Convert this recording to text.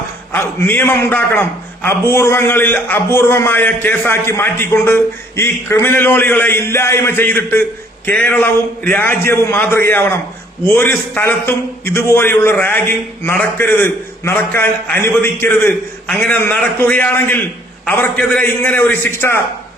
നിയമമുണ്ടാക്കണം. അപൂർവങ്ങളിൽ അപൂർവമായ കേസാക്കി മാറ്റിക്കൊണ്ട് ഈ ക്രിമിനലോളികളെ ഇല്ലായ്മ ചെയ്തിട്ട് കേരളവും രാജ്യവും മാതൃകയാവണം. ഒരു സ്ഥലത്തും ഇതുപോലെയുള്ള റാഗിംഗ് നടക്കരുത്, നടക്കാൻ അനുവദിക്കരുത്. അങ്ങനെ നടക്കുകയാണെങ്കിൽ അവർക്കെതിരെ ഇങ്ങനെ ഒരു ശിക്ഷ.